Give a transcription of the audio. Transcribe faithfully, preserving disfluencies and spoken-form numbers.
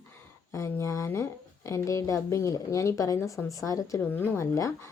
ഞാൻ എന്റെ ഈ ഡബ്ബിങ്ങിൽ, ഞാനീ പറയുന്ന സംസാരത്തിലൊന്നുമല്ല.